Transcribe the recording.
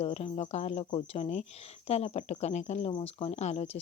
దూరంలో కారులో కూర్చొని తల పట్టుకొని కళ్ళు మూసుకొని ఆలోచిస్తూ.